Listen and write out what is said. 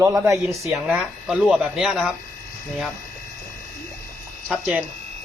รถแล้วได้ยินเสียงนะฮะก็รั่วแบบนี้นะครับนี่ครับ ชัดเจน